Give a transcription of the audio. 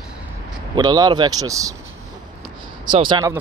With a lot of extras. So starting off in the